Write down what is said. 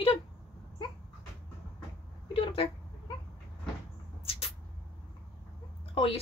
You doing? What you doing up there? Oh, you